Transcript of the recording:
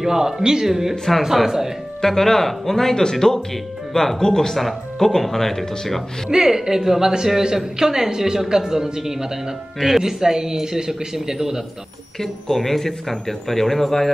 は23 歳。だから同い年同期は5個下な、5個も離れてる年が。で、また就職、去年就職活動の時期にまたなって、実際に就職してみてどうだった？結構面接官ってやっぱり俺の場合だ。